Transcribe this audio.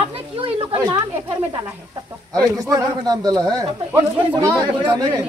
आपने क्यों इन लोग का नाम एफआईआर में डाला है तब तो? अरे, किसने एफआईआर में नाम डाला है?